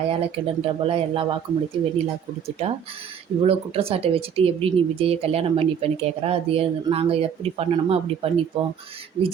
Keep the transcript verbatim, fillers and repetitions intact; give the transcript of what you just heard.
வாயால் கெடுன்ற போல் எல்லா வாக்குமூலத்தையும் வெண்ணிலா கொடுத்துட்டா. இவ்வளோ குற்றச்சாட்டை வச்சுட்டு எப்படி நீ விஜயை கல்யாணம் பண்ணிப்பேன்னு கேட்குறா. அது நாங்கள் எப்படி பண்ணணுமோ அப்படி பண்ணிப்போம். விஜய்.